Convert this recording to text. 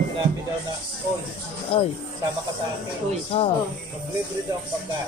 Sinabi daw na, "Oy, Oy. sama ka sa akin." Uy. Oh. Maglibre daw ang pagkain.